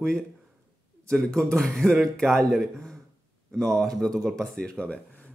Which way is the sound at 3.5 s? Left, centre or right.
Centre.